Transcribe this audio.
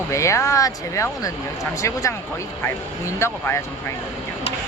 외야 제외하고는 여기 잠실구장 거의 보인다고 봐야 정상이거든요.